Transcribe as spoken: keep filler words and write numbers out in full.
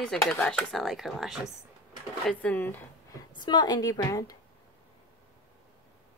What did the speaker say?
These are good lashes. I like her lashes. It's in small indie brand.